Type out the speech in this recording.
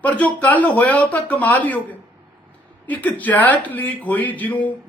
پر جو کل ہویا، اوہ تاں کمال ہی ہو گیا۔ اک چیٹ لیک ہوئی جیہنوں